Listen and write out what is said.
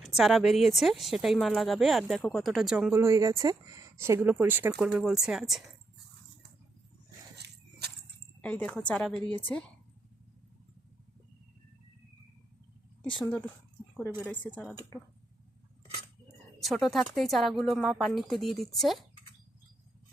চারা বেরিয়েছে, সেটাই মা লাগাবে। আর দেখো কতটা জঙ্গল হয়ে গেছে, সেগুলো পরিষ্কার করবে বলছে আজ। এই দেখো চারা বেরিয়েছে, কি সুন্দর করে বেরোয়েছে চারা দুটো। ছোট থাকতেই চারাগুলো মা পানিতে দিয়ে দিচ্ছে।